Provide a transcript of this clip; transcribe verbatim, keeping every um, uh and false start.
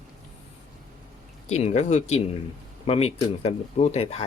กลิ่นก็คือกลิ่นบะหมี่กึ่งสำเร็จรูปไท